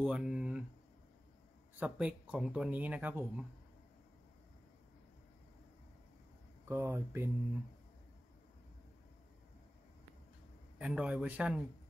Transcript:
ส่วนสเปคของตัวนี้นะครับผม ก็เป็น Android เวอร์ชัน